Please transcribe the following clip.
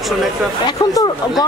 এখন তো।